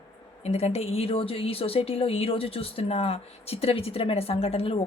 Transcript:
ఎందుకంటే ఈరోజు ఈ సొసైటీలో ఈరోజు చూస్తున్న చిత్ర విచిత్రమైన సంఘటనలు.